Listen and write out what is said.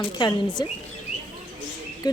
Kendimizin.